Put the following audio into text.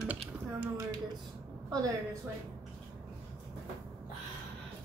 I don't know where it is. Oh, there it is. Wait.